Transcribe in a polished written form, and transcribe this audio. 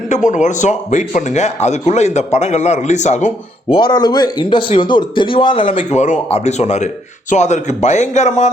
2-3 வருஷம் வெயிட் பண்ணுங்க, அதுக்குள்ள இந்த படங்கள்லாம் ரிலீஸ் ஆகும், ஓரளவு இண்டஸ்ட்ரி வந்து ஒரு தெளிவான நிலைமைக்கு வரும் அப்படின்னு சொன்னார். ஸோ அதற்கு பயங்கரமான